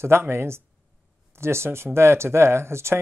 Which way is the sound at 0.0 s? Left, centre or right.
Right.